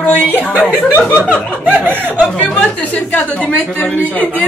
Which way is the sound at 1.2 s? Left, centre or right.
Centre.